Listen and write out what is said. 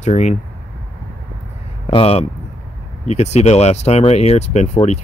You can see the last time right here, it's been 43.